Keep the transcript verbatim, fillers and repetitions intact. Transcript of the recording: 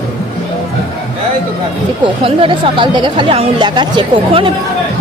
কখন ধরে সকাল থেকে খালি আঙুল দেখাচ্ছে, কখন।